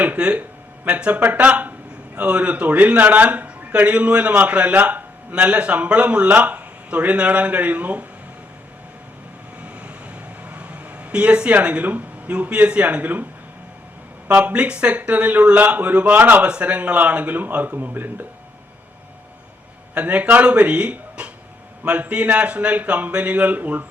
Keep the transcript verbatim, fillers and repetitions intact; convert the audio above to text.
ക്ക് മെച്ചപ്പെട്ട ഒരു തൊഴിൽ നേടാൻ കഴിയുന്നു എന്ന് മാത്രമല്ല, നല്ല ശമ്പളമുള്ള തൊഴിൽ നേടാൻ കഴിയുന്നു. P S C ആണെങ്കിലും U P S C ആണെങ്കിലും പബ്ലിക് സെക്ടറിലുള്ള ഒരുപാട് അവസരങ്ങളാണെങ്കിലും അവർക്ക് മുമ്പിലുണ്ട്. അതിനേക്കാളുപരി മൾട്ടിനാഷണൽ കമ്പനികൾ.